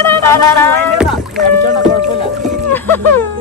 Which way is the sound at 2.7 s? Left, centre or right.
Centre.